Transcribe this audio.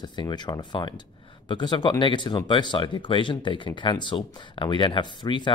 The thing we're trying to find. Because I've got negatives on both sides of the equation, they can cancel, and we then have 3,000.